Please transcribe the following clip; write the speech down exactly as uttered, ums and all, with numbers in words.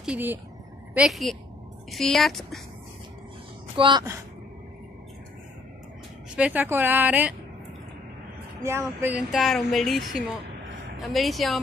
Di vecchi Fiat qua, spettacolare. Andiamo a presentare un bellissimo, una bellissima.